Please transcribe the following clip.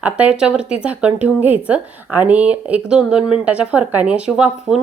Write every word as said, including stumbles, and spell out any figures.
आता याच्यावरती झाकण ठेवून घ्यायचं आणि एक दोन दोन मिनिटाच्या फरकाने अशी वाफवून.